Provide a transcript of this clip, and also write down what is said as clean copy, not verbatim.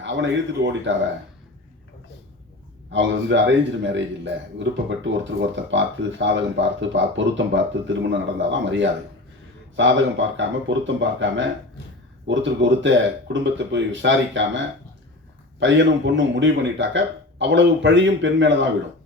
அவனை இழுத்துட்டு ஓடிட்டாவ. அவங்க வந்து அரேஞ்சு மேரேஜ் இல்லை, விருப்பப்பட்டு ஒருத்தருக்கு ஒருத்தர் பார்த்து சாதகம் பார்த்து பொருத்தம் பார்த்து திருமணம் நடந்தால் தான் மரியாதை. சாதகம் பார்க்காம பொருத்தம் பார்க்காம ஒருத்தருக்கு ஒருத்தர் குடும்பத்தை போய் விசாரிக்காம பையனும் பொண்ணும் முடிவு பண்ணிட்டாக்க அவ்வளவு பழியும் பெண் மேலே தான் விடும்.